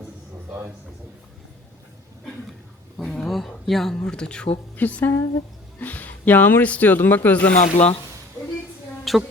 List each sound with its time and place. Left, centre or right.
3.0 s a sound: centre
3.9 s speech: centre
9.1 s speech: centre